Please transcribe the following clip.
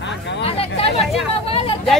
Aceptamos Chihuahua.